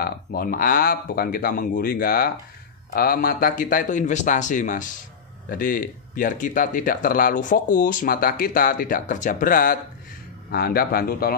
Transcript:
Mohon maaf, bukan kita menggurui, enggak. Mata kita itu investasi, Mas. Jadi biar kita tidak terlalu fokus, mata kita tidak kerja berat. Nah, Anda bantu tolong.